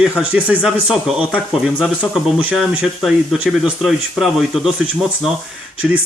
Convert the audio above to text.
Jechać. Jesteś za wysoko, o tak powiem, za wysoko, bo musiałem się tutaj do ciebie dostroić w prawo i to dosyć mocno, czyli.